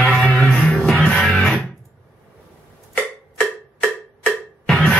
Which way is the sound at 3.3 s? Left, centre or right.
Left.